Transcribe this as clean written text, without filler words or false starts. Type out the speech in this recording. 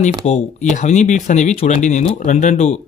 పోవు. ఈ honey beads అనేవి చూడండి, నేను రెండు రెండు